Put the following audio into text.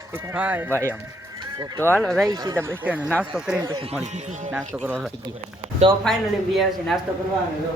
હાય ભાઈ આમ. તો હાલો, જઈ સીધા બસ સ્ટેન્ડ, નાસ્તો કરીને પછી મળી. નાસ્તો કરવા જઈ. તો ફાઇનલી બી છે નાસ્તો કરવા. અને જો.